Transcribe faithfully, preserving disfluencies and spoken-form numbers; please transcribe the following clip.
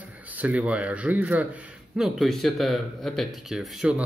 Солевая жижа. Ну, то есть это, опять-таки, все на